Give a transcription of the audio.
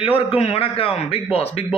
எல்லோருக்கும் வணக்கம். Bigg Boss.